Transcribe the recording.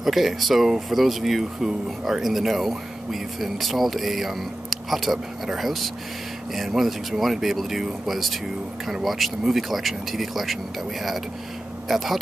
Okay, so for those of you who are in the know, we've installed a hot tub at our house, and one of the things we wanted to be able to do was to kind of watch the movie collection and TV collection that we had at the hot